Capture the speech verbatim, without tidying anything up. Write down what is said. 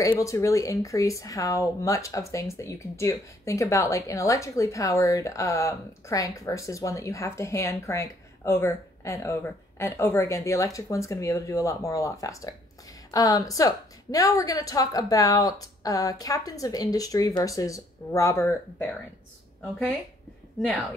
Able to really increase how much of things that you can do. Think about like an electrically powered um, crank versus one that you have to hand crank over and over and over again. The electric one's gonna be able to do a lot more, a lot faster. Um, so now we're gonna talk about uh, captains of industry versus robber barons, okay? Now,